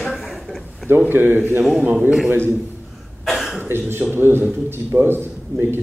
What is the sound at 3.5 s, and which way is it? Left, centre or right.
A man's voice, right.